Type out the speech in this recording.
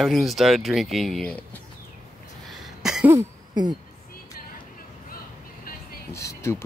Haven't even started drinking yet. You stupid.